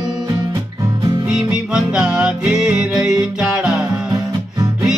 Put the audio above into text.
तिमी भन्दा धेरै टाढा।